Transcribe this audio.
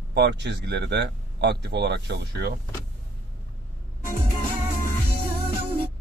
Park çizgileri de aktif olarak çalışıyor.